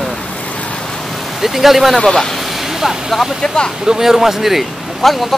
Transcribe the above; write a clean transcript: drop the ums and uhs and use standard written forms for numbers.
Dia tinggal di mana, Bapak? Ini, Pak, belakang masjid, Pak. Udah punya rumah sendiri? Bukan, ngontrak.